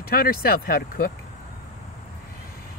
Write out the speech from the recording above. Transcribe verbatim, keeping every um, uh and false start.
Taught herself how to cook.